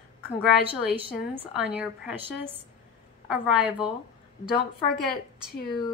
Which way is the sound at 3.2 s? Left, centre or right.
Centre.